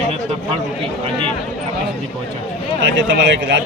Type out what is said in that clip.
મહેનતના ફળરૂપી આજે આટલે સુધી પહોંચ્યા છે. આજે તમારે એક રાત.